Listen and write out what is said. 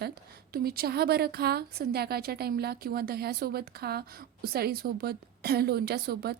तुम्ही चहा बरं खा संध्याकाळच्या टाईमला किंवा दह्यासोबत खा, उसळीसोबत, लोणच्यासोबत.